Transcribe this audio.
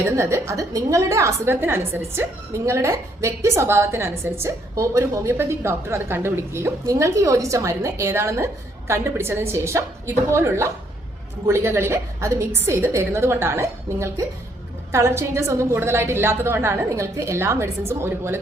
വരുന്നത് അത് നിങ്ങളുടെ അസുഖത്തിനനുസരിച്ച്, നിങ്ങളുടെ വ്യക്തി സ്വഭാവത്തിനനുസരിച്ച് ഒരു ഹോമിയോപ്പതിക് ഡോക്ടർ അത് കണ്ടുപിടിക്കുകയും നിങ്ങൾക്ക് യോജിച്ച മരുന്ന് ഏതാണെന്ന് കണ്ടുപിടിച്ചതിന് ശേഷം ഇതുപോലുള്ള ഗുളികകളിൽ അത് മിക്സ് ചെയ്ത് തരുന്നത് കൊണ്ടാണ് നിങ്ങൾക്ക് കളർ ചേഞ്ചസ് ഒന്നും കൂടുതലായിട്ട് ഇല്ലാത്തത് കൊണ്ടാണ് നിങ്ങൾക്ക് എല്ലാ മെഡിസിൻസും ഒരുപോലെ.